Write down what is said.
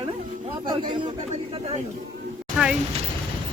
Hi.